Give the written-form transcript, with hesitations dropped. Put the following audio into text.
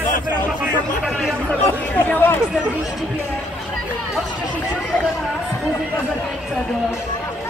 Zapraszam osoby startujące o godzinie 9:45. Chodźcie szybciutko do nas, muzyka zachęca do.